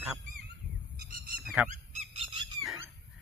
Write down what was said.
ครับ นะครับ